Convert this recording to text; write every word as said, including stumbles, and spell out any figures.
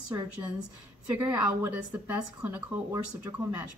Surgeons figure out what is the best clinical or surgical match.